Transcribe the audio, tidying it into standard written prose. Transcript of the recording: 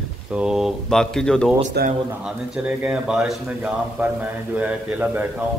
तो बाकी जो दोस्त हैं वो नहाने चले गए हैं बारिश में। यहाँ पर मैं जो है अकेला बैठा हूँ।